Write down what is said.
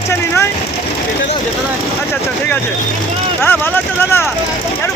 নয়। আচ্ছা আচ্ছা, ঠিক আছে। হ্যাঁ, ভালো আছে দাদা। একটু।